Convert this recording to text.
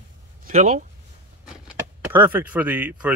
Pillow, perfect for the